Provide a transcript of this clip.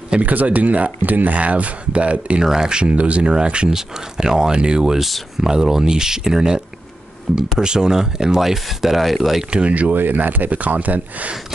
And because I didn't have that interaction, those interactions, and all I knew was my little niche internet persona and life that I like to enjoy and that type of content,